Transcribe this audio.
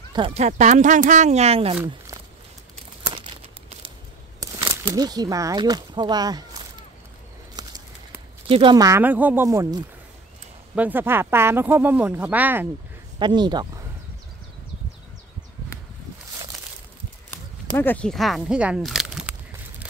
ถ้าตามทางย่างนั่น สิมีขี้หมาอยู่ เพราะว่า คิดว่าหมามันคงบ่หม่น เบิ่งสภาพป่ามันคงบ่หม่นเข้ามาปานนี้ดอก มันก็ขี้คร้านคือกัน